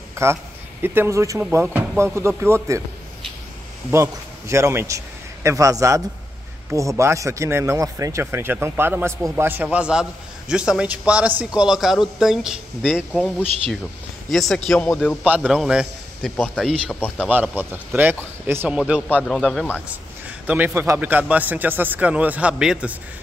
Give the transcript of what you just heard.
Cá. E temos o último banco, o banco do piloteiro. O banco geralmente é vazado por baixo aqui, né? Não a frente é tampada, mas por baixo é vazado, justamente para se colocar o tanque de combustível. E esse aqui é o modelo padrão, né? Tem porta-isca, porta-vara, porta-treco. Esse é o modelo padrão da VMAX. Também foi fabricado bastante essas canoas rabetas.